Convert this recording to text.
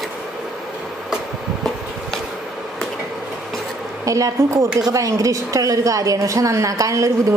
എല്ലാവർക്കും കൂർക്കയൊക്കെ ഭയങ്കര ഇഷ്ടമുള്ളൊരു കാര്യമാണ്. പക്ഷെ നന്നാക്കാനുള്ളൊരു ബുദ്ധിമുട്ട്.